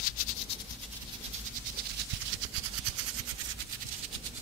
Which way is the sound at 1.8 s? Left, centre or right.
Right.